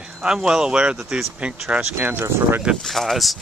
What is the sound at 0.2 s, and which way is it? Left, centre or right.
Speech, centre.